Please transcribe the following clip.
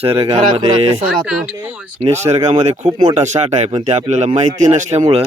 निसर्गामध्ये खूप मोठा साठा आहे, पण ते आपल्याला माहिती नसल्यामुळं.